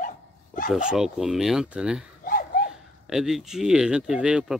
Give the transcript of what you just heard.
O pessoal comenta, né? É de dia, a gente veio para